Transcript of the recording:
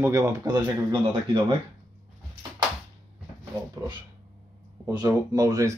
Mogę Wam pokazać, jak wygląda taki domek. O, proszę. Łoże małżeńskie.